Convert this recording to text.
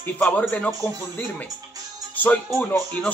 Y favor de no confundirme. Soy uno y no